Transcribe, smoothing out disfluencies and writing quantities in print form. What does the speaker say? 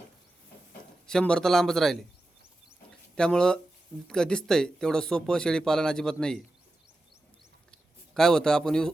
100 तर लांबच राहिले. त्यामुळं जितकं दिसतंय तेवढं सोपं शेळीपालन अजिबात नाही आहे. काय होतं, आपण.